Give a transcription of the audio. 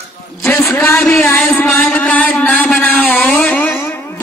जिसका भी आयुष्मान कार्ड ना बना हो।